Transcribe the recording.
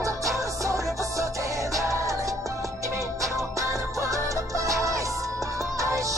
토르소를 부숴대 난 이미 너도 아는 one of us.